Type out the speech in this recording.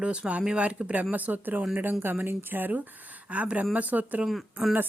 స్వామివారికి బ్రహ్మసూత్రం ఉండడం గమనించారు. ఆ బ్రహ్మసూత్రం ఉన్న